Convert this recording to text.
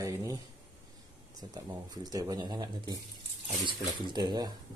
Air ni saya tak mau filter banyak sangat, nanti habis pula filter ya.